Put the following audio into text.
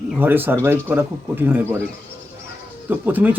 ঘরে সারভাইভ করা খুব কঠিন হয়ে পড়ে। তো প্রথমেই।